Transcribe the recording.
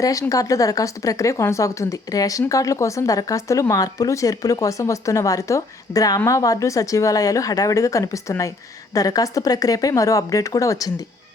Ration కార్డుల దరఖాస్తు ప్రక్రియ కొనసాగుతుంది. రేషన్ కార్డుల కోసం దరఖాస్తులు, మార్పులు చేర్పుల కోసం వస్తున్న వారితో గ్రామ, వార్డు సచివాలయాలు హడావిడిగా కనిపిస్తున్నాయి. దరఖాస్తు ప్రక్రియపై మరో అప్డేట్ కూడా వచ్చింది.